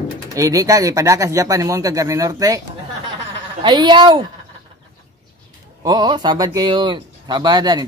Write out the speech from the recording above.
Eh di ka ipadakas Japan nimon ka Garni Norte. Ayaw. Oo, sabad kayo. Sabada.